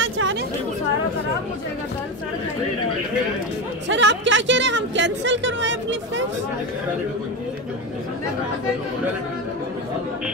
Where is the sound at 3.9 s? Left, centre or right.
Right.